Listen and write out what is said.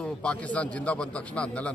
ಪಾಕಿಸ್ತಾನ್ ಜಿಂದಾಬಾದ್ ತಕ್ಷಣ ಅದನ್ನೆಲ್ಲ.